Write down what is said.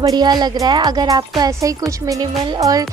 बढ़िया लग रहा है। अगर आपको ऐसा ही कुछ मिनिमल और